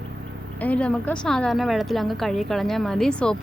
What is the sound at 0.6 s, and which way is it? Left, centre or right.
A woman's voice, centre.